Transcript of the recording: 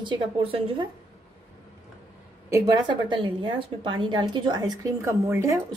नीचे का पोर्शन जो है, एक बड़ा सा बर्तन ले लिया है, उसमें पानी डाल के जो आइसक्रीम का मोल्ड है।